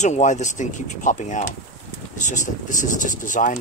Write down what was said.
Reason why this thing keeps popping out is just that this is just designed.